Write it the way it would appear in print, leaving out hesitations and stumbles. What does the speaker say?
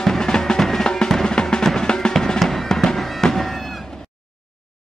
(no speech)